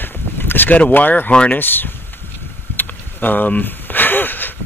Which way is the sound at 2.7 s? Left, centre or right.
Left.